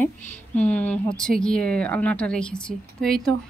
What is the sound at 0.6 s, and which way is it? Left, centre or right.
Speech, centre.